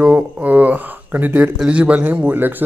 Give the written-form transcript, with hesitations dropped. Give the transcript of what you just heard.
जो candidate eligible हैं वो।